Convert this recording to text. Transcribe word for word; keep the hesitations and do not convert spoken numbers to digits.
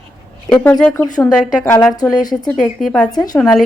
এ পর্যায়ে খুব সুন্দর একটা কালার চলে এসেছে, দেখতেই পাচ্ছেন সোনালি।